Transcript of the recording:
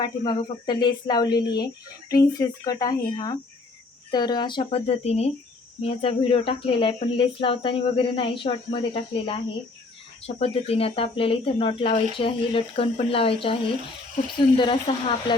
पाठीमागं फक्त लेस लावलेली आहे, प्रिन्सेस कट आहे हा. तर अशा पद्धतीने मी याचा व्हिडिओ टाकलेला आहे, पण लेस लावताना वगैरे नाही, शॉर्टमध्ये टाकलेला आहे. अशा पद्धतीने आता आपल्याला इथं नॉट लावायची आहे, लटकन पण लावायचे आहे. खूप सुंदर असा हा आपला.